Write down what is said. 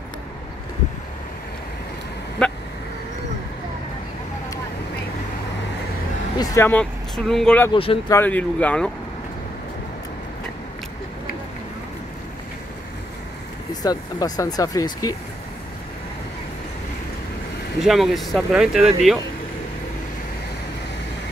Beh, qui stiamo sul lungolago centrale di Lugano. Si sta abbastanza freschi. Diciamo che si sta veramente da Dio.